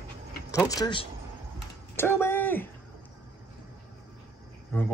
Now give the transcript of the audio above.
Toasters, Toby! You wanna go?